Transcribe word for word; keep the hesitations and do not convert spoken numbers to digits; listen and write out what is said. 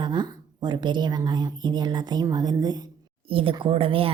ஒரு பெரிய வெங்காயம், இது எல்லாத்தையும் வகுந்து இது கூடவே.